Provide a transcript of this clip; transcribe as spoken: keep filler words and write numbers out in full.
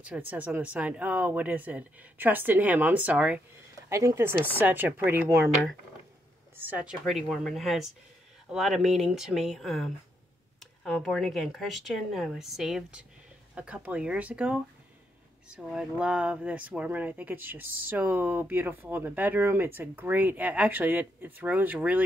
So it says on the side, oh, what is it? Trust in Him. I'm sorry. I think this is such a pretty warmer. Such a pretty warmer. And it has a lot of meaning to me. Um, I'm a born-again Christian. I was saved a couple years ago. So I love this warmer, and I think it's just so beautiful in the bedroom. It's a great, actually, it, it throws really,